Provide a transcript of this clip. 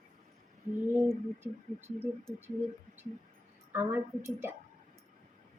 এই পুচু পুচু রে পুচু রে পুচু, আমার পুচুটা।